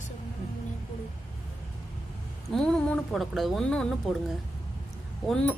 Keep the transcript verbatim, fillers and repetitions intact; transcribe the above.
மூணு மூணு போடக்கூடாது, ஒன்று ஒன்று போடுங்க. ஒன்று.